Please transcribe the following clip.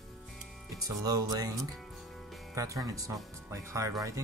It's a low laying pattern, it's not like high riding.